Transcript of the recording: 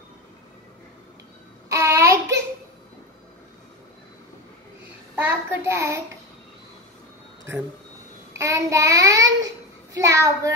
Egg, poached egg, and then flour.